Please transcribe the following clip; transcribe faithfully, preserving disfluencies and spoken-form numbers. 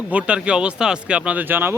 ভুট্টার কি অবস্থা আজকে আপনাদের জানাবো।